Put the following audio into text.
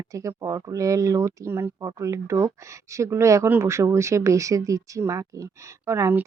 থেকে পটলের লতি মানে পটলের ডোক, সেগুলো এখন বসে বসে বেছে দিচ্ছি মাকে, কারণ আমি।